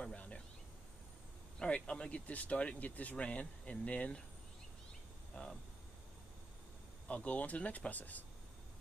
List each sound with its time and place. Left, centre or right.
0.0 s a sound: left
1.6 s speech: centre
5.4 s speech: left
7.1 s speech: left